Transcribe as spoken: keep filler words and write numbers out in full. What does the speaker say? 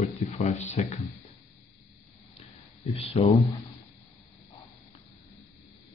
forty-five seconds. If so,